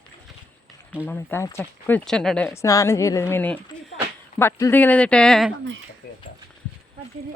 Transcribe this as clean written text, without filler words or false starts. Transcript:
చక్క కూర్చున్నాడు, స్నానం చేయలేదు మిని, బట్టలు దిగలేదటే.